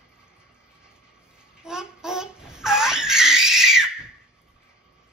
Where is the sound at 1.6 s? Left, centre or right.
Centre.